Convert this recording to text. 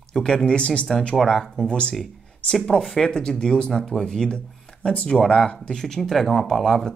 Eu quero nesse instante orar com você, ser profeta de Deus na tua vida. Antes de orar, deixa eu te entregar uma palavra.